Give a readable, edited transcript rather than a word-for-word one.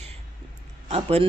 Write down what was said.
आपण.